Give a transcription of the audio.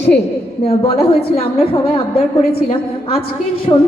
বলা হয়েছিল, আমরা সবাই আবদার করেছিলাম আজকের।